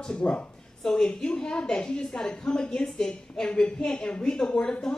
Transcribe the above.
To grow. So if you have that, you just got to come against it and repent and read the Word of God.